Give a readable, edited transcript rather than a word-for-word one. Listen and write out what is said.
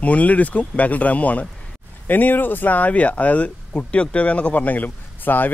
മുന്നിൽ ഡിസ്കും ബാക്കിൽ ഡ്രമ്മുമാണ്. ഇനിയൊരു സ്ലാവിയ, അതായത് കുട്ടി ഒക്ടോവിയ എന്നൊക്കെ പറഞ്ഞെങ്കിലും സ്ലാവിയ.